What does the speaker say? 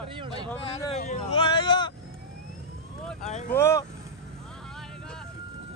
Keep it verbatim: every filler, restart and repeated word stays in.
हम नहीं जाएंगे। वो आएगा वो।